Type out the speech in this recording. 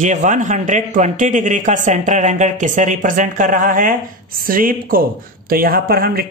ये 120 डिग्री का central angle किसे रिप्रेजेंट कर रहा है? स्वीप को। तो यहां पर हम